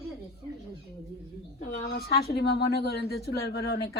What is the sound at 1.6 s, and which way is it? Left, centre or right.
A woman's voice, left.